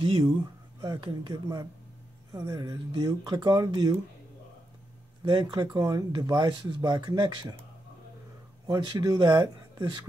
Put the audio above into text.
View. If I can get my, oh, there it is, view. Click on view, then click on devices by connection. Once you do that, this